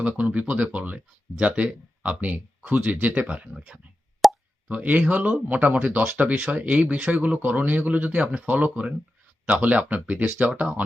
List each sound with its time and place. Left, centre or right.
0.0 s speech: right
3.3 s speech: centre
4.2 s plop: centre
4.7 s speech: right